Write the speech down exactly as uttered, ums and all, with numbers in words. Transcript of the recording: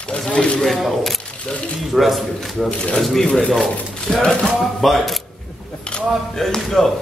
Just be ready. Just be Trust me, trust me. Just be ready. Bye. There you go.